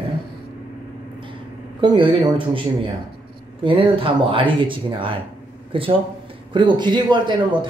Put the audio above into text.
그럼 여기가 원의 중심이야. 그럼 얘네는 다 뭐 R이겠지, 그냥 R. 그쵸? 그리고 길이 구할 때는 뭐.